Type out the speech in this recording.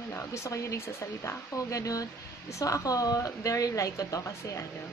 Wala, gusto ko yung nagsasalita ako, ganun. So ako, very like ko to kasi ano,